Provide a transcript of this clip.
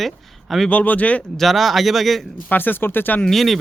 আমি বলবো যে যারা আগে ভাগে পারচেস করতে চান নিয়ে নেবেন।